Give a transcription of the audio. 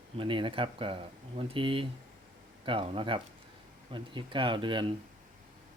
วันนี้นะครับก็วันที่9นะครับ วันที่ 9 เดือน